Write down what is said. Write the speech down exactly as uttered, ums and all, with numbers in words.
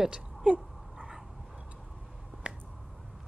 Good.